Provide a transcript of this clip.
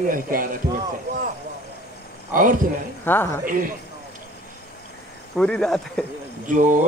क्या रहे थे बच्चे। और सुनाए। हाँ हाँ, पूरी रात है। जो।